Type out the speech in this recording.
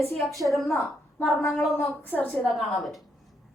അക്ഷരം എന്നോ മർമ്മങ്ങളൊന്നോ സെർച്ച് ചെയ്താൽ കാണാൻ പറ്റും.